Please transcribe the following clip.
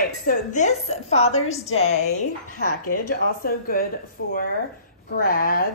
So this Father's Day package, also good for grads.